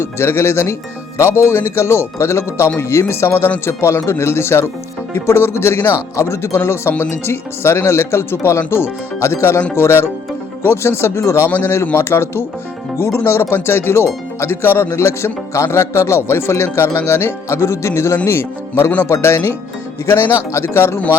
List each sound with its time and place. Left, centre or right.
0.0 s speech: left
11.4 s a man's voice: left
14.9 s speech: left